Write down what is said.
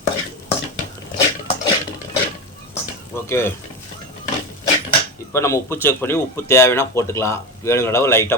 Okay, இப்போ நம்ம உப்பு செக் பண்ணி உப்பு தேவைன்னா போட்டுக்கலாம். வேணுங்கிற அளவு லைட்டாக.